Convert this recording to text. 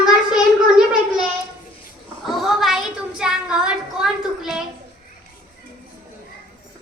अंगावर शेण कोणी फेकले? अहो बाई, तुमच्या अंगावर कोण थुकले?